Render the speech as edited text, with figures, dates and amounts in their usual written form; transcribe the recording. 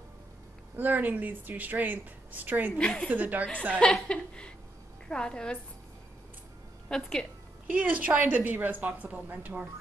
Learning leads to strength. Strength leads to the dark side. Kratos. Let's get... He is trying to be responsible mentor.